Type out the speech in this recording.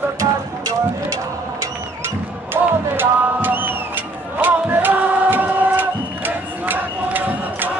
On est là, on est là.